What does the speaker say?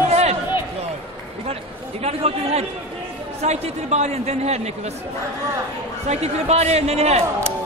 The head. You gotta go to the head. Side kick to the body and then the head, Nicholas. Side kick to the body and then the head.